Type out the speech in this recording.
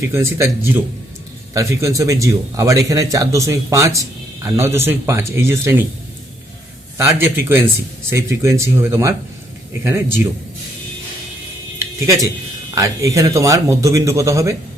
Frequency তার zero, তার frequency হবে জিরো। আবার এখানে 4.5 আর 9.5 এই যে শ্রেণী, তার যে ফ্রিকোয়েন্সি, সেই ফ্রিকোয়েন্সি হবে তোমার এখানে জিরো, ঠিক আছে? আর এখানে তোমার মধ্যবিন্দু কত হবে?